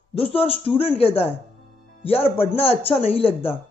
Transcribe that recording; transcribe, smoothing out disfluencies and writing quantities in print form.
दोस्तों हर स्टूडेंट कहता है यार पढ़ना अच्छा नहीं लगता।